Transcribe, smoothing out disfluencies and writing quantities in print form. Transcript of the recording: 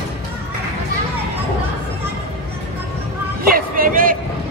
Yes, baby!